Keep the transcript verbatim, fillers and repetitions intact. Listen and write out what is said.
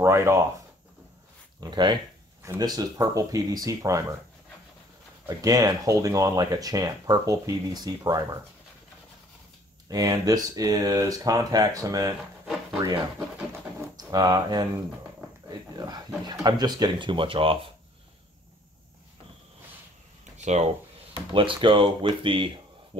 Right off. Okay? And this is purple P V C primer. Again, holding on like a champ. Purple P V C primer. And this is contact cement three M. Uh, and it, uh, I'm just getting too much off. So let's go with the